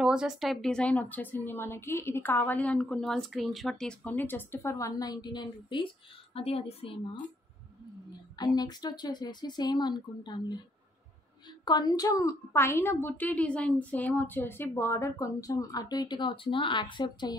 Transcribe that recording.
Roses type design వచ్చేసింది మనకి. ఇది కావాలి అనుకున్న వాళ్ళు స్క్రీన్ షాట్ తీసుకోండి. Just for 199 rupees. అది సేమా? అండ్ నెక్స్ట్ వచ్చేసేసి సేమ్ అనుకుంటానులే, కొంచెం పైన బుట్టి డిజైన్ సేమ్ వచ్చేసి బార్డర్ కొంచెం అటు ఇటుగా వచ్చినా యాక్సెప్ట్ చేయండి.